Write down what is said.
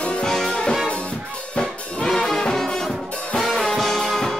(no speech)